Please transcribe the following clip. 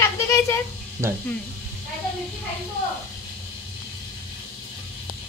टाकते का याच्यात? नाही.